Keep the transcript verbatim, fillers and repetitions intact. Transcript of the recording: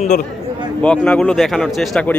সুন্দর বকনাগুলো দেখানোর চেষ্টা করি।